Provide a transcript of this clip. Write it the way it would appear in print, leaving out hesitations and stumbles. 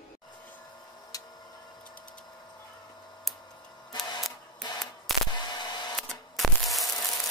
(no speech)